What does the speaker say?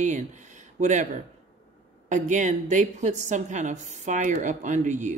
And whatever. Again, they put some kind of fire up under you.